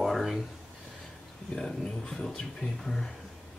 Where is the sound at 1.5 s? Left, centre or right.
Centre.